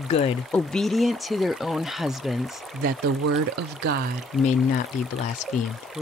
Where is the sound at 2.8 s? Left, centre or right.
Right.